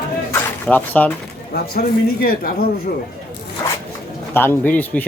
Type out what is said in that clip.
Rafsan. রাফসানের Miniket 1800। Tanvir special.